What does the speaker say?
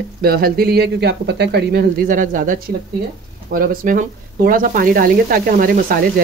हल्दी ली है क्योंकि आपको पता है कढ़ी में हल्दी ज़रा ज़्यादा अच्छी लगती है। और अब इसमें हम थोड़ा सा पानी डालेंगे ताकि हमारे मसाले।